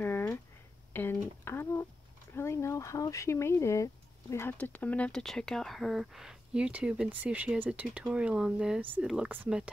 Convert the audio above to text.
Her, and I don't really know how she made it. I'm gonna have to check out her YouTube and see if she has a tutorial on this. It looks metallic.